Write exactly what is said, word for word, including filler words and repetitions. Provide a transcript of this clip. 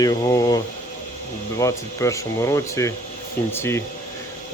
Його у двадцять першому році в кінці.